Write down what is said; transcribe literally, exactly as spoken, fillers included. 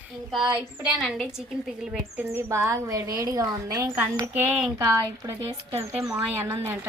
ఇంకా ఇప్పుడేనండి chicken pickle పెట్టింది, బాగా వేడి వేడిగా ఉంది. ఇంకా అందుకే ఇంకా ఇప్పుడు తీసుకెళ్తే మా అన్నం తింటాడు.